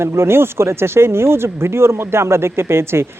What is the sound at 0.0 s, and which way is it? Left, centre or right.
Speech, right.